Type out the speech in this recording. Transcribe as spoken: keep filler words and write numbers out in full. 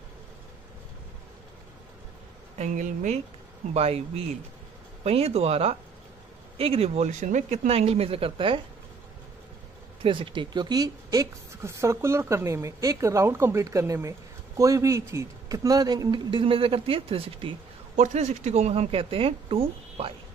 Angle make by wheel, पहिए द्वारा एक रिवॉल्यूशन में कितना एंगल मेजर करता है? तीन सौ साठ, क्योंकि एक सर्कुलर करने में, एक राउंड कंप्लीट करने में कोई भी चीज कितना डिग्री मेजर करती है? तीन सौ साठ, और तीन सौ साठ को हम कहते हैं टू पाई।